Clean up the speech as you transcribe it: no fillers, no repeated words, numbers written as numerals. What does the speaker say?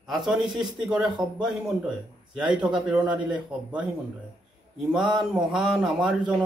আঁচনি সৃষ্টি কৰে সব্বা হিমন্তই, জীয়াই থকা প্ৰেৰণা দিলে সব্বা হিমন্তই। ইমান মহান আমাৰ জন।